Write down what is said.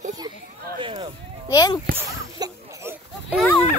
Vent.